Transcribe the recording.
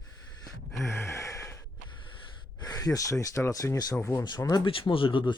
Jeszcze instalacje nie są włączone. Być może go.